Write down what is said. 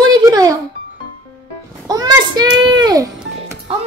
돈이 필요해요. 엄마씨!